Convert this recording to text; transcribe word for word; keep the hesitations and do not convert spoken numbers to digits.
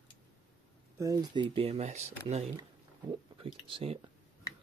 There's the B M S name, oh, if we can see it.